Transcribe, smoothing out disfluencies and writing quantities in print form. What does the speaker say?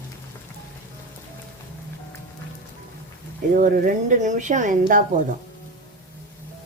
இது ஒரு 2 நிமிஷம் வெந்தால் போதும்.